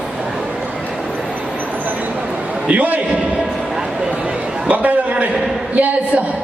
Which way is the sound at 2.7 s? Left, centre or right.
Right.